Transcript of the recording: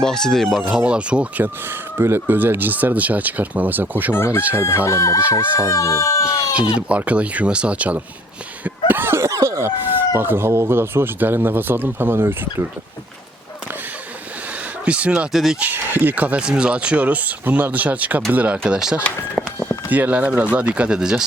Bahsedeyim bak, havalar soğukken böyle özel cinsler dışarı çıkartma. Mesela koşamolar içeride halen de dışarı salmıyorum. Şimdi gidip arkadaki kümesi açalım. Bakın hava o kadar soğuk ki derin nefes aldım, hemen öğütüttürdü. Bismillah dedik. İlk kafesimizi açıyoruz. Bunlar dışarı çıkabilir arkadaşlar. Diğerlerine biraz daha dikkat edeceğiz.